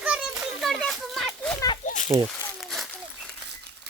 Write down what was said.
ఇగో.